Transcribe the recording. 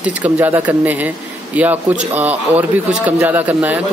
कम ज़्यादा करने हैं या कुछ और भी कुछ कम ज़्यादा करना है। तो।